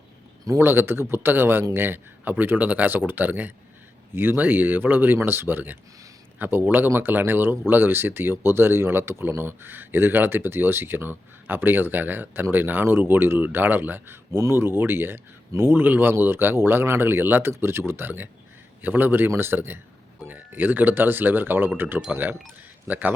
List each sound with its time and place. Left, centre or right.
0.6 s speech: right